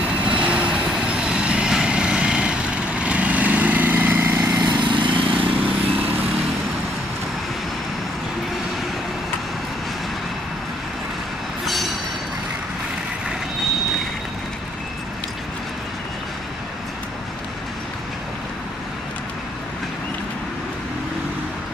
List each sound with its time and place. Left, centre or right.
0.3 s vehicle: centre
4.6 s vehicle: right